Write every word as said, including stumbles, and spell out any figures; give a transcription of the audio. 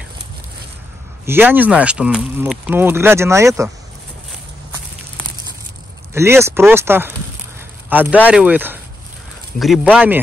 Я не знаю, что, ну, ну вот глядя на это, лес просто одаривает грибами.